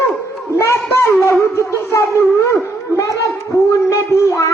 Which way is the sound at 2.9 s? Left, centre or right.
Left.